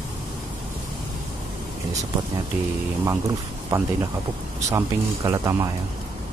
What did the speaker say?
Ini spotnya di Mangrove Pantai Indah Kapuk, samping Galatama ya.